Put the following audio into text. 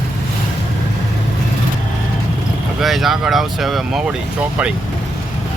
Guys, આગળ આવશે હવે મવડી ચોકડી.